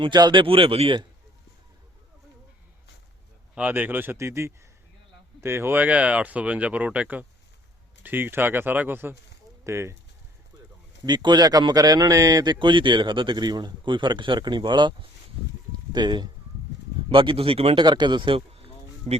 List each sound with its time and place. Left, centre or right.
0.0 s speech: right
3.5 s speech: right
9.6 s speech: right
11.0 s a man's voice: right
17.1 s speech: right
17.7 s a man's voice: right